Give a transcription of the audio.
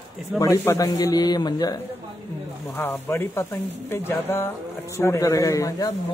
इसमें बड़ी पतंग के लिए ये मंजा है। हाँ, बड़ी पतंग पे ज़्यादा अच्छा सूट करेगा ये। मांझा।